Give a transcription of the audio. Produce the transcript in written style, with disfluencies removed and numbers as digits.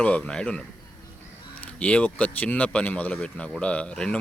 చంద్రబాబు నాయుడు ఉన్నాడు. ఏ ఒక్క చిన్న పని మొదలుపెట్టినా కూడా 2